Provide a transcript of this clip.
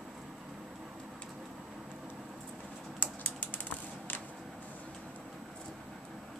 (no speech)